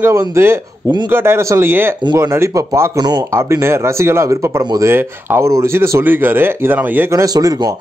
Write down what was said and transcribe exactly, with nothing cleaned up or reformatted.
வந்து உங்கள் டைரக்ஷன்லேயே உங்கள் நடிப்பை பார்க்கணும் அப்படின்னு ரசிகர்களாக விருப்பப்படும் போது அவர் ஒரு விஷயத்தை சொல்லியிருக்காரு. இதை நம்ம ஏற்கனவே சொல்லியிருக்கோம்.